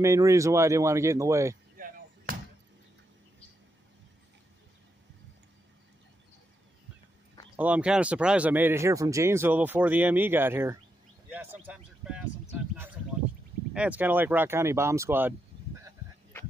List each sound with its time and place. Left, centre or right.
0.0 s speech: centre
1.8 s basketball bounce: right
7.5 s speech: centre
13.7 s speech: centre